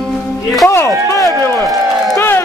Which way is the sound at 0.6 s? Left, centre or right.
Left.